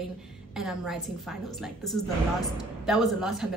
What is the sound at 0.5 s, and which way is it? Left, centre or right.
A woman's voice, centre.